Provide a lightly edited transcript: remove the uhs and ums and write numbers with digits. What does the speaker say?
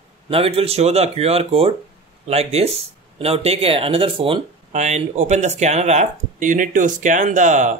Now it will show the QR code like this. Now take another phone and open the scanner app. You need to scan the